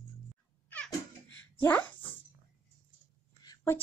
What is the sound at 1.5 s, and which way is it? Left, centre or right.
Speech, centre.